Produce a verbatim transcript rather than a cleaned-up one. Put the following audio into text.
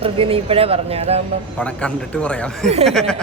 Review നീ ഇപ്പോഴേ പറഞ്ഞു, അതാകുമ്പം പടം കണ്ടിട്ട് പറയാം.